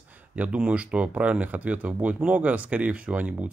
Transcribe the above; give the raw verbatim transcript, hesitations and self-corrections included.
Я думаю, что правильных ответов будет много. Скорее всего, они будут.